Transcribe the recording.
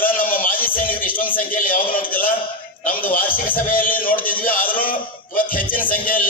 ನಮ್ಮ ಮಾಜಿ ಸೈನಿಕರು ಇಷ್ಟೊಂದು ಸಂಖ್ಯೆಯಲ್ಲಿ ಯಾವಾಗ ನೋಡ್ತಿಲ್ಲ. ನಮ್ದು ವಾರ್ಷಿಕ ಸಭೆಯಲ್ಲಿ ನೋಡ್ತಿದ್ವಿ, ಆದ್ರೂ ಇವತ್ತು ಹೆಚ್ಚಿನ ಸಂಖ್ಯೆಯಲ್ಲಿ.